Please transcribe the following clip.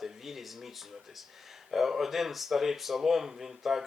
В вірі зміцнюватись. Один старий псалом, він так.